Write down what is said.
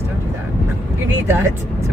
Don't do that. You need that to